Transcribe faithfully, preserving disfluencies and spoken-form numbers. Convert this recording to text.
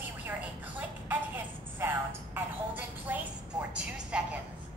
You hear a click and hiss sound and hold in place for two seconds.